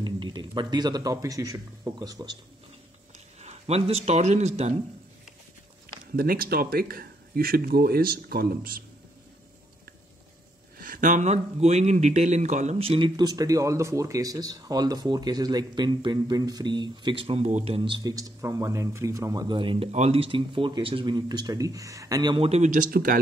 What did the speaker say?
In detail, but these are the topics you should focus first. Once this torsion is done, the next topic you should go is columns. Now I'm not going in detail in columns. You need to study all the four cases, like pinned, pinned, pinned, free, fixed from both ends, fixed from one end, free from other end. All these things, four cases we need to study. And your motive is just to calculate.